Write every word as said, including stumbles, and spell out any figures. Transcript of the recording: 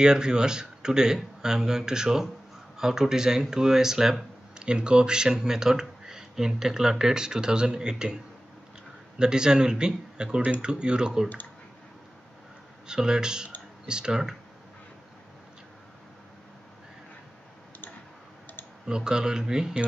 Dear viewers, today I am going to show how to design two-way slab in coefficient method in Tekla Trades two thousand eighteen. The design will be according to Eurocode. So let's start. Local will be